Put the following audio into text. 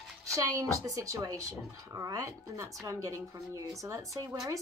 Change the situation, all right? And that's what I'm getting from you. So let's see, where is